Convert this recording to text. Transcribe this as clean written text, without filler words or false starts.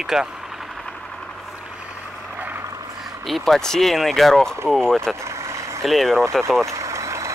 И подсеянный горох, этот клевер, вот это вот.